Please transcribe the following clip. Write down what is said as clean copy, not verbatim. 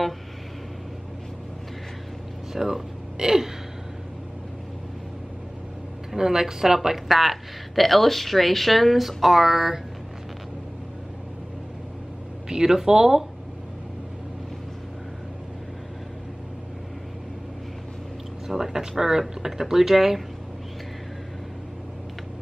So, kind of like set up like that. The illustrations are beautiful. So like that's for like the blue jay.